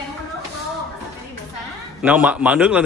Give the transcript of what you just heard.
Nó mở nước lên.